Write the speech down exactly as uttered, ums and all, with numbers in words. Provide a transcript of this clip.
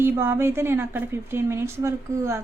ఈ బాబు అయితే నేను అక్కడ ఫిఫ్టీన్ మినిట్స్ వరకు.